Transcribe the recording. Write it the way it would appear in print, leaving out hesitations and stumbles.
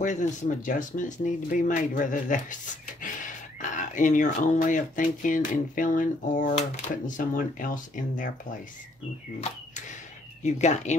With, and some adjustments need to be made, whether that's in your own way of thinking and feeling or putting someone else in their place. You've got